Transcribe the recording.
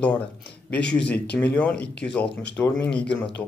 Miqdori 502 264 029.